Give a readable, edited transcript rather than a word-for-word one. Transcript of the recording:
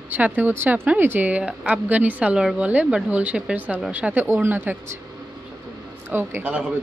সাথে হচ্ছে আপনার এই যে আফগানি সালোয়ার বলে বা ঢোল শেপের সালোয়ার, সাথে ওড়না থাকছে। ওকে। কালার হবে।